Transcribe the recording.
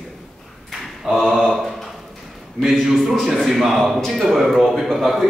Među stručnjacima u čitavoj Evropi, pa tako i